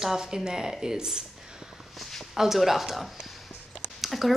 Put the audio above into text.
Stuff in there is, I'll do it after. I've got a